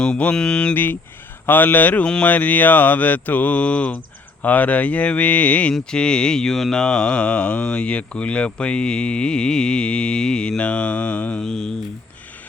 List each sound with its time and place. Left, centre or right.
0.0 s speech: centre
0.7 s speech: left
2.2 s mantra: left
5.9 s speech: centre
11.4 s speech: centre